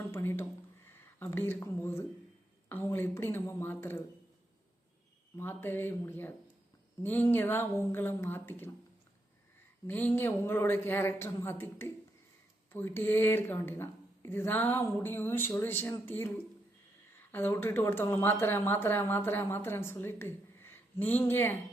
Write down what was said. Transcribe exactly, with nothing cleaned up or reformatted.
பண்ணிட்டோம். அப்படி இருக்கும்போது அவங்கள எப்படி நம்ம மாற்றுறது? மாற்றவே முடியாது. நீங்கள் தான் உங்களை மாற்றிக்கணும். நீங்கள் உங்களோட கேரக்டரை மாற்றிக்கிட்டு போயிட்டே இருக்க வேண்டியதான். இதுதான் முடிவு, சொல்யூஷன், தீர்வு. அதை விட்டுட்டு ஒருத்தவங்களை மாத்துறேன் மாத்துறேன் மாத்துறேன் மாத்துறேன்னு சொல்லிட்டு நீங்கள்.